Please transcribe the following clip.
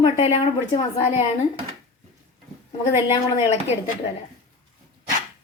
മുട്ടയെല്ലാം കൂടെ പൊടിച്ച മസാലയാണ്. നമുക്കിതെല്ലാം കൂടെ ഒന്ന് ഇളക്കി എടുത്തിട്ട് വരാം.